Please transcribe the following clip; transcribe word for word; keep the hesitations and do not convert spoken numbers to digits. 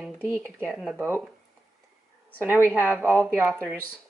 And D could get in the boat. So now we have all of the authors.